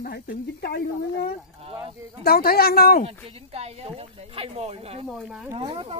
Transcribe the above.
Nãy tưởng dính cây luôn á nhá. Đâu thấy ăn đâu. Thay mồi mà. Thay mồi mà.